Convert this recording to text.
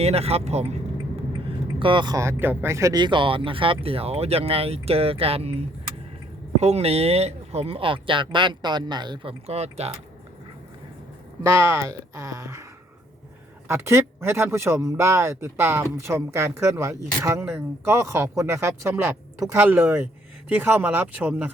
นี้นะครับผม ก็ขอจบไว้แค่นี้ก่อนนะครับ เดี๋ยวยังไงเจอกัน พรุ่งนี้ผมออกจากบ้านตอนไหน ผมก็จะ ได้ อัดคลิปให้ท่านผู้ชมได้ติดตามชมการเคลื่อนไหวอีกครั้งหนึ่งก็ขอบคุณนะครับสำหรับทุกท่านเลยที่เข้ามารับชมนะ